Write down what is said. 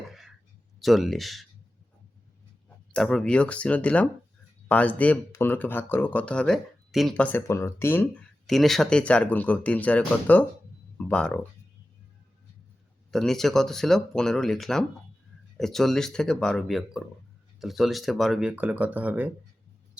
40। তারপর বিয়োগ চিহ্ন দিলাম, 5 দিয়ে 15কে ভাগ করবো, কত হবে? 3 পাঁচে 15, 3, তিনের সাথে 4 গুণ করবো, 3 4-এ কত? 12। তো নিচে কত ছিল? 15 লিখলাম। এই 40 থেকে 12 বিয়োগ করব, তাহলে 40 থেকে 12 বিয়োগ করলে কত হবে?